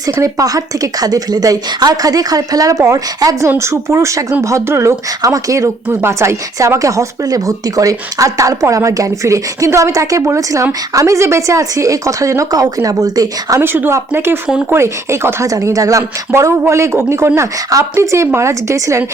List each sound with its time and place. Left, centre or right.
0.2 s speech: right
13.6 s speech: right
15.4 s speech: right